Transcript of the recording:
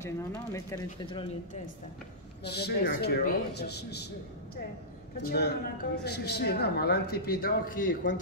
No? Mettere il petrolio in testa. Sì, anche oggi, sì. Cioè, facevano una cosa Sì, no, ma l'antipidocchi, quando